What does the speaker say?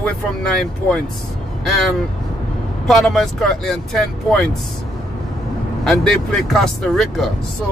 Away from 9 points. And Panama is currently on 10 points. And they play Costa Rica. So